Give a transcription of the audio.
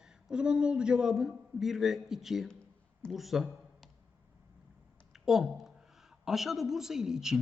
O zaman ne oldu cevabım? 1 ve 2 Bursa. 10. Aşağıda Bursa ili için